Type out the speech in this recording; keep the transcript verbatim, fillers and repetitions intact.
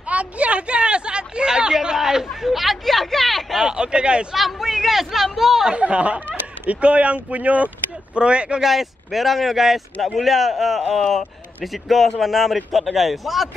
Agiah guys, agiah. Agiah guys. Agiah guys. Ah, oke guys. Lambui guys, lambui. Iko yang punya proyek ko guys. Berang ya guys. Nak boleh uh, uh, risiko sebenarnya merekod guys.